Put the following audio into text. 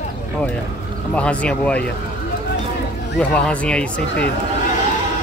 Olha, uma marrãzinha boa aí, ó. Duas marrãzinhas aí, sem pelo.